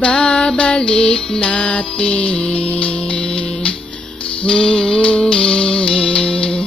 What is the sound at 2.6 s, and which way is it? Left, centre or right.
Music, left.